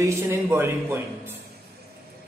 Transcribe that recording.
In boiling point.